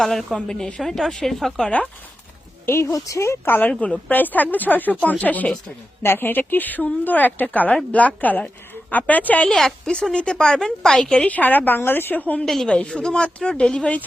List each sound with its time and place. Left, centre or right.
0.0 s a woman's voice: centre
2.6 s speech: left
3.4 s a woman's voice: left
3.7 s a woman's voice: left
6.0 s a woman's voice: left
9.5 s speech: centre
11.3 s a woman's voice: left
11.8 s speech: left
12.6 s speech: left